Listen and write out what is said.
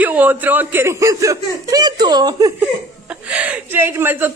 E o outro, ó, querendo. Quieto! Gente, mas eu